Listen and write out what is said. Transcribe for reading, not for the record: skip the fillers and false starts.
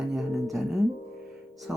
아니하는 자는.